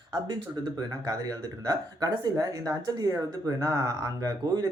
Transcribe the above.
அப்படின்னு சொல்லிட்டு வந்து பார்த்தீங்கன்னா கதறி அழுதுட்டு இருந்தா. கடைசியில இந்த அஞ்சலிய வந்து பார்த்தீங்கன்னா அங்க கோவிலுக்கு.